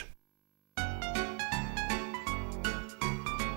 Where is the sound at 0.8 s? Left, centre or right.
Right.